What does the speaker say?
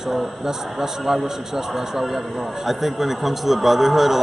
So that's why we're successful. That's why we haven't lost. I think when it comes to the brotherhood, a